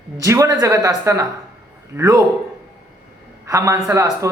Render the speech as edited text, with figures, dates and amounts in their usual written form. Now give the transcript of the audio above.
जीवन जगत असताना लोभ हा माणसाला असतो.